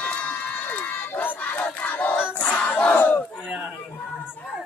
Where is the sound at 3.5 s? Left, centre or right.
Centre.